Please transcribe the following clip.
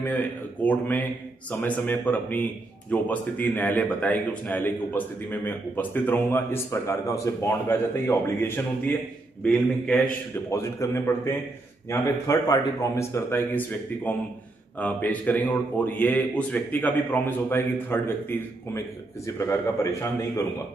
में कोर्ट में समय समय पर अपनी जो उपस्थिति न्यायालय बताएगी उस न्यायालय की उपस्थिति में मैं उपस्थित रहूंगा, इस प्रकार का उसे बॉन्ड कहा जाता है। ये ऑब्लिगेशन होती है। बेल में कैश डिपॉजिट करने पड़ते हैं। यहाँ पे third party promise करता है कि इस व्यक्ति को हम पेश करेंगे और ये उस व्यक्ति का भी प्रॉमिस होता है कि थर्ड व्यक्ति को मैं किसी प्रकार का परेशान नहीं करूंगा।